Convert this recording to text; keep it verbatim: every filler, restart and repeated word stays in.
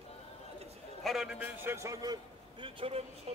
하나님이 세상을 이처럼.